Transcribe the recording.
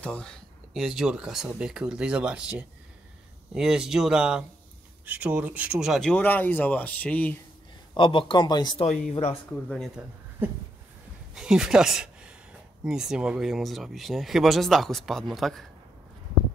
To jest dziurka sobie, kurde, i zobaczcie. Jest dziura, szczurza dziura i zobaczcie, i obok kombajn stoi i wraz, kurde, nie ten. I wraz nic nie mogę jemu zrobić, nie? Chyba że z dachu spadno, tak?